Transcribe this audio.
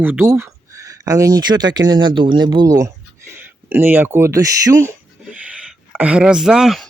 Дув, але нічого так і не надув, не було ніякого дощу. Гроза.